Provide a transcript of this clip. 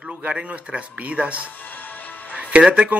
Lugar en nuestras vidas. Quédate con